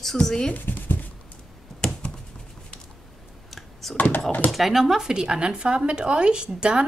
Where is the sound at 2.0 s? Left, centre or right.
Left.